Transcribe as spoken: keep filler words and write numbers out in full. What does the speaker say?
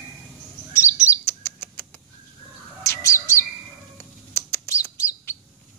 (no speech)